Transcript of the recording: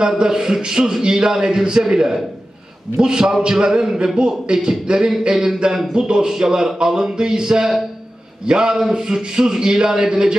Suçsuz ilan edilse bile bu savcıların ve bu ekiplerin elinden bu dosyalar alındı ise yarın suçsuz ilan edilecek.